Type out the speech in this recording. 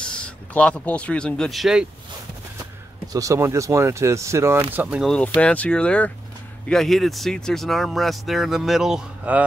The cloth upholstery is in good shape. So someone just wanted to sit on something a little fancier there. You got heated seats. There's an armrest there in the middle.